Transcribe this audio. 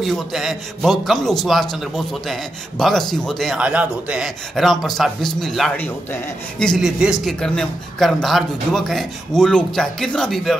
होते हैं, बहुत कम लोग सुभाष चंद्र बोस होते हैं, भगत सिंह होते हैं, आज़ाद होते हैं, राम प्रसाद बिस्मिल लाहिड़ी होते हैं। इसलिए देश के कर्णधार जो युवक हैं वो लोग चाहे कितना भी।